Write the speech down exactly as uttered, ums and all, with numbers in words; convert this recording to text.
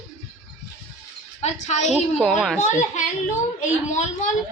আর ছাই খুব কম আছে। হ্যান্ডলুম, এই মলমল।